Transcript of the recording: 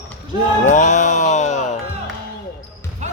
와.